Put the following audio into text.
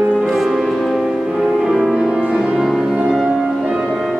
(no speech)